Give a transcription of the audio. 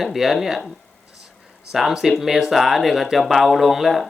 เดี๋ยวเนี่ย30 เมษาเนี่ยก็จะเบาลงแล้ว